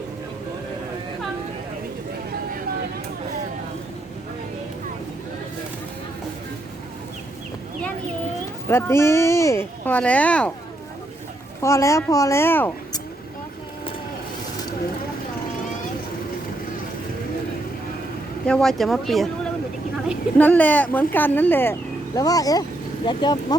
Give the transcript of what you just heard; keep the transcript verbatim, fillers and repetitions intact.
ย่าหนิง สวัสดี พอแล้ว พอแล้วพอแล้ว อย่าว่าจะมาเปลี่ยน ไม่รู้เลยว่าหนูจะกินอะไร นั่นแหละเหมือนกันนั่นแหละ แล้วว่า เอ๊ะ อยากจะมา